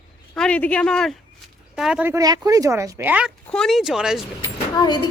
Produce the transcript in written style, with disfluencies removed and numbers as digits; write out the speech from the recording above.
আর এদিকে আমার তাড়াতাড়ি করে এখনই জ্বর আসবে, এখনই জ্বর আসবে। আর এদিকে।